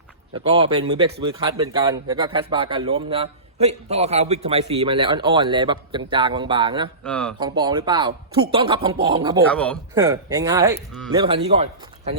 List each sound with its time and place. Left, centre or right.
0.4 s speech: centre
7.0 s speech: centre
7.3 s speech: centre
9.5 s speech: centre
9.9 s speech: centre